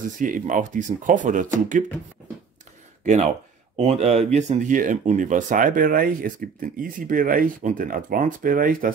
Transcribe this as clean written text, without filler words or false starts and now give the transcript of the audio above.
Es hier eben auch diesen Koffer dazu gibt. Genau. Und wir sind hier im Universalbereich. Es gibt den Easy-Bereich und den Advanced-Bereich. Da